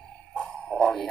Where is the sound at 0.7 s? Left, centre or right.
Centre.